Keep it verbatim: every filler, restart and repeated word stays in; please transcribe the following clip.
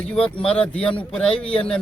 રજૂઆત મારા ધ્યાન ઉપર આવી અને.